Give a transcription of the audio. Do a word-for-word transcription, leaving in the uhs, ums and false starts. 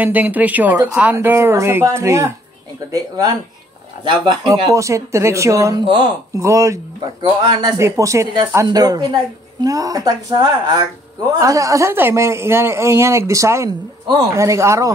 Finding treasure under rig tree. Ay ko di man. Saba nga. Opposite direction. Oh. Gold Pagkuan na deposit under. Na. Katagsa. Ako. Asa asa tayo may nga nga nag-design. Oh. Nga nag-aro.